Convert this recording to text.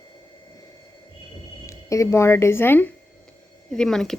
ఇది border design. ఇది మనకి.